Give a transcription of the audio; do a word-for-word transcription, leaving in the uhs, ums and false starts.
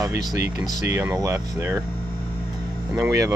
Obviously you can see on the left there. And then we have a